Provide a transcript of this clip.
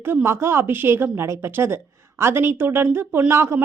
மகா அபிஷேகம் நடைபெற்றது. அதனைத் தொடர்ந்து பொன்னாகம.